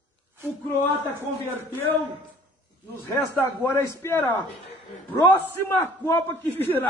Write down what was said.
O croata converteu, nos resta agora esperar. Próxima Copa que virá.